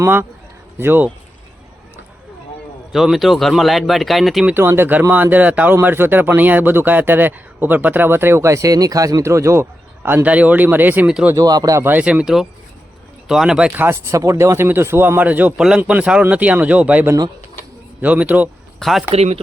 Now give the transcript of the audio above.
જો જો મિત્રો, ઘરમાં લાઇટ બાઇટ કાંઈ નથી મિત્રો. અંદર ઘરમાં અંદર તાળું માર્યું છે અત્યારે પણ અહીંયા બધું કાંઈ અત્યારે ઉપર પતરા બતરા એવું કાંઈ છે નહીં ખાસ મિત્રો. જો અંધારી ઓરડીમાં રહેશે મિત્રો. જો આપણે આ ભાઈ છે મિત્રો, તો આને ભાઈ ખાસ સપોર્ટ દેવાનો છે મિત્રો સુવા માટે. જો પલંગ પણ સારો નથી આનો. જો ભાઈ બનો, જો મિત્રો, ખાસ કરી મિત્રો.